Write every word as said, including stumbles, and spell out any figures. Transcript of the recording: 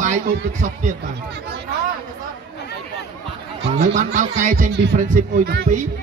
បាយបូកទឹកសុទ្ធទៀតបាទបាទឥឡូវបានបាល់កែចេញពី Friendship អ៊ុយដប់ពីរ។